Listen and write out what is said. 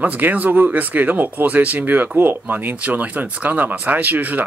まず原則ですけれども、抗精神病薬を認知症の人に使うのは最終手段。